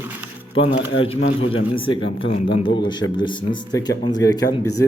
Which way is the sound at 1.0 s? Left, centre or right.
Left.